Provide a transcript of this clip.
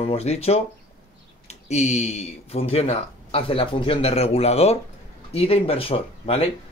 Hemos dicho, y funciona, hace la función de regulador y de inversor, ¿vale?